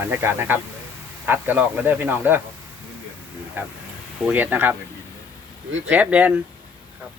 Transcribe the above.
รยากาศนะครับ พัดกระลอกแล้วเด้อพี่น้องเด้อ นี่ครับผู้เฮ็ดนะครับ เชฟเดน ครับ